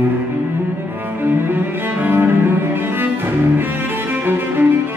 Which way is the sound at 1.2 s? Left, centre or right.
Right.